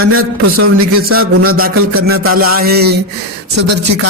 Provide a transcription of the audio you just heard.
ठाण्यात फसवणुकीचा गुन्हा दाखल करण्यात आला आहे. सदरची.